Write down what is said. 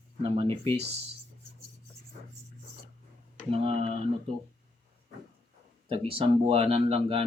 Na manipis. Mga ano to, tag isang buwanan lang gamit.